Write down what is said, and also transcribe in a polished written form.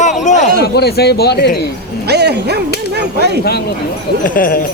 บ่ได้ใส่บ่ได้นี่ ไปแฮมแฮมแฮมไป ทางรถ